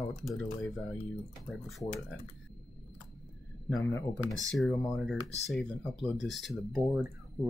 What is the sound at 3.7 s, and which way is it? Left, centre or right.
Speech, centre.